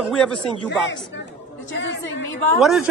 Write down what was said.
Have we ever seen you box? The chance of seeing me box? What are the